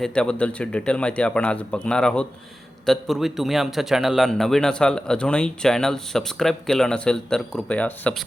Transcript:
त्याबद्दलची डिटेल माहिती आपण आज बघणार आहोत. तत्पूर्वी तुम्ही आमच्या चॅनलला नवीन असाल, अजूनही चॅनल सबस्क्राईब केलं नसेल तर कृपया सबस्क्राईब.